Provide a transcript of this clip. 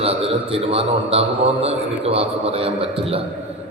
അതിലും തീരുമാനം ഉണ്ടാകുമോ എന്ന് എനിക്ക് വാക്ക് പറയാൻ പറ്റില്ല.